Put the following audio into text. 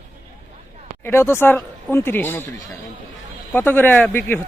এটাও তো স্যার 29। 29, হ্যাঁ। কত করে বিক্রি হচ্ছে?